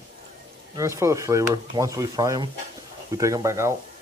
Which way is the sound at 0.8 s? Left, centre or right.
Centre.